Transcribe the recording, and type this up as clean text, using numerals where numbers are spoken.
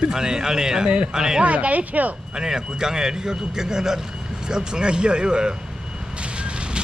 按呢按呢啦，按呢。我会共你笑。按呢啦，规工的，你阁拄刚刚咱装啊鱼啊，对无？